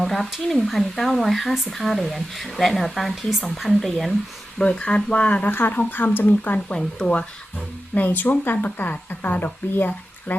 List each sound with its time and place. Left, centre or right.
0.0 s speech: centre
4.6 s speech: centre
5.5 s speech: left
6.7 s speech: centre
7.9 s speech: left